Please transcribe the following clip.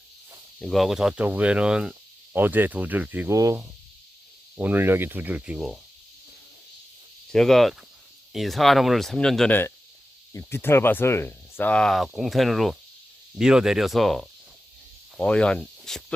이거하고 저쪽 위에는 어제 두 줄 피고 오늘 여기 두 줄 피고. 제가 이 사과나무를 3년 전에 이 비탈밭을 싹 공탄으로 밀어내려서 거의 한 10도.